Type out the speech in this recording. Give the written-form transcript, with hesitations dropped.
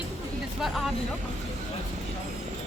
Fakültesi var, A blok.